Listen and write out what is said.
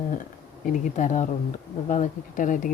എനിക്ക് തരാറുണ്ട്. അപ്പോൾ അതൊക്കെ കിട്ടാനായിട്ട്.